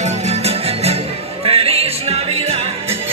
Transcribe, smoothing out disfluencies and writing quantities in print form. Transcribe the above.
Feliz Navidad.